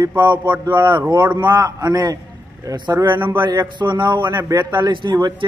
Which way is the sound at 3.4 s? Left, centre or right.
Right.